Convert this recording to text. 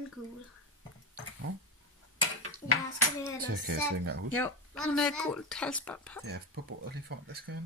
Gul. Jeg skal have Så kan jeg slet ikke engang huske. Jo, hun har et gult halsbånd på. Det er på bordet lige foran dig, skal.